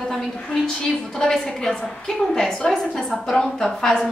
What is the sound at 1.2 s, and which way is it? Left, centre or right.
A woman's voice, centre.